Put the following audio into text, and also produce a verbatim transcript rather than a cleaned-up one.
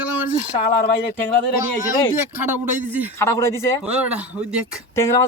শালার বাইরে ঠেংরা ধরে নিয়ে আইছে রে। দেখ, খাটা উঠাই দিছি। খাটা ফুটাই দিছে। ওই ওটা ওই দেখ। টেংরা।